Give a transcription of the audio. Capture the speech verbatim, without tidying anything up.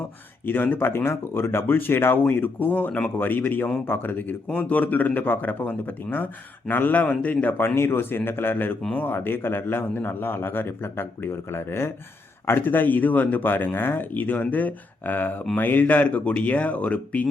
இது வந்து பார்த்திங்கன்னா ஒரு டபுள் ஷேடாகவும் இருக்கும், நமக்கு வரி வரியாகவும் பார்க்குறதுக்கு இருக்கும். தூரத்துல இருந்து பார்க்குறப்ப வந்து பார்த்திங்கன்னா நல்லா வந்து இந்த பன்னீர் ரோஸ் எந்த கலரில் இருக்குமோ அதே கலரில் வந்து நல்லா அழகாக ரிஃப்ளெக்ட் ஆகக்கூடிய ஒரு கலரு. அடுத்ததாக இது வந்து பாருங்கள், இது வந்து மைல்டாக இருக்கக்கூடிய ஒரு பிங்க்.